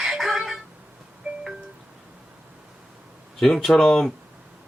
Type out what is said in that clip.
지금처럼.